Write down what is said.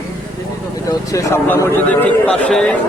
এটা হচ্ছে শাপলা মসজিদের ঠিক পাশে।